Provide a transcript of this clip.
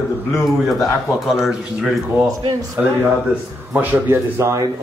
The blue, you have the aqua colors, which is really cool. And then you have this mashrabiya design.